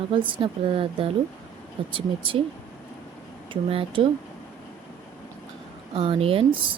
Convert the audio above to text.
కావలసిన పదార్థాలు: పచ్చిమిర్చి, టొమాటో, ఆనియన్స్.